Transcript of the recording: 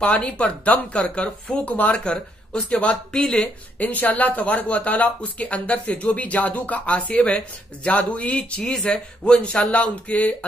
पानी पर दम कर कर फूंक मारकर उसके बाद पी ले, इंशाअल्लाह तबारक व तआला उसके अंदर से जो भी जादू का आसेब है, जादुई चीज है, वो इंशाअल्लाह उनके